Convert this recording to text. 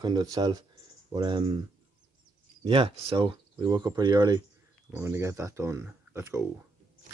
Kind of itself. But yeah, so we woke up pretty early. We're going to get that done. Let's go.